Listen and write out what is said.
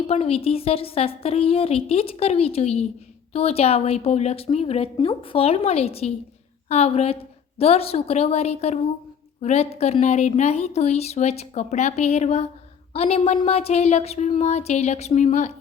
પણ વિધિસર શાસ્ત્રીય રીતે જ કરવી જોઈએ, તો જ આ વૈભવ લક્ષ્મી વ્રતનું ફળ મળે છે. આ વ્રત દર શુક્રવારે કરવું. વ્રત કરનારે નાહી ધોઈ સ્વચ્છ કપડાં પહેરવા અને મનમાં જય લક્ષ્મીમાં, જય લક્ષ્મીમાં.